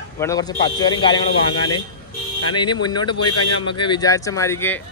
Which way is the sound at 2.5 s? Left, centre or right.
Centre.